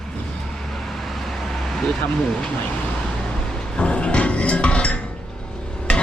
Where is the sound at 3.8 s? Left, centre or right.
Left.